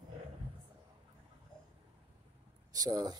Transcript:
So.